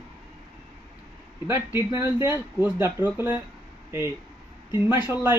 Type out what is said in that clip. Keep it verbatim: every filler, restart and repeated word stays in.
এবার ট্রিটমেন্ট দিয়ে coach doctor সকলে এই তিন মাস।